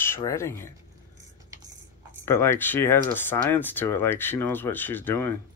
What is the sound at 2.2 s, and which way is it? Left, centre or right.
Speech, centre.